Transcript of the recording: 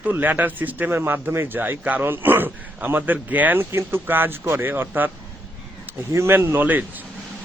Ladder সিস্টেমের মাধ্যমেই যায়, কারণ আমাদের জ্ঞান কিন্তু কাজ করে, অর্থাৎ হিউম্যান নলেজ।